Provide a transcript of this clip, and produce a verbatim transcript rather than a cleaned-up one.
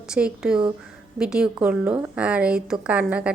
হচ্ছে একটু ভিডিও করলো। আর এই তো কান্নাকাটি।